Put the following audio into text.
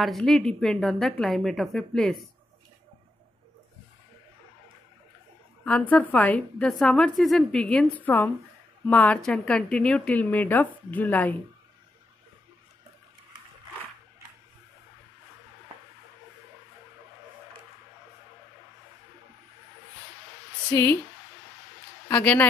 Largely depend on the climate of a place. Answer 5. The summer season begins from March and continue till mid of July. See, again I